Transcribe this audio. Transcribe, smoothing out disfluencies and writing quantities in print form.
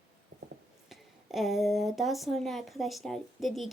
Daha sonra arkadaşlar dediği